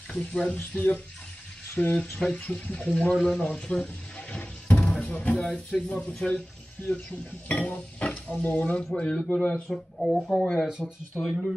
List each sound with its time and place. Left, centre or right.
0.1 s speech: centre
0.6 s speech: left
1.8 s speech: left
2.4 s speech: left
4.3 s music: left
5.0 s speech: left
5.4 s speech: centre
6.8 s speech: left
8.9 s speech: centre